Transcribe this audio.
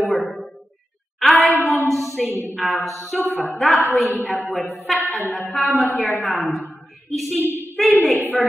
I once seen a sofa that wee it would fit in the palm of your hand. You see, they make furniture.